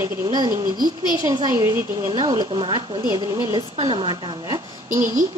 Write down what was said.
நினைக்கிறீங்களோ அதை நீங்கள் ஈக்குவேஷன்ஸாக எழுதிட்டீங்கன்னா உங்களுக்கு மார்க் வந்து எதுலையுமே லெஸ் பண்ண மாட்டாங்க. நீங்கள்.